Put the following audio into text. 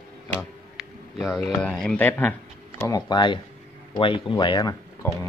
Rồi giờ em test ha, có một tay quay cũng lẹ nè, còn.